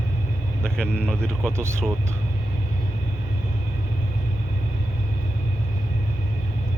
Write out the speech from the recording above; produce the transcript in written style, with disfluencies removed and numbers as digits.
দেখেন নদীর কত স্রোত।